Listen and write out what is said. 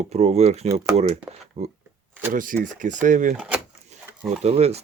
Про верхні опори російські севі. От, але